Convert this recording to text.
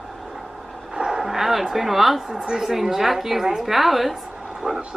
Wow, it's been a while since we've seen Jack use his powers. When it's